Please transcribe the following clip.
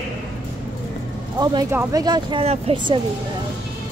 Oh my god, I got cannot picture me now.